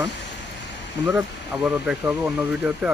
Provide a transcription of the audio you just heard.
বন্ধুরা, আবারও দেখা হবে অন্য ভিডিওতে।